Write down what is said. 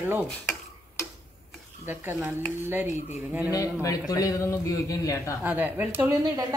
വെള്ളവും ഇതൊക്കെ നല്ല രീതിയിൽ ഞാൻ വെളുത്തുള്ളി ഇതൊന്നും ഉപയോഗിക്കുന്നില്ല കേട്ടോ. അതെ, വെളുത്തുള്ളി ഒന്നും ഇടേണ്ട.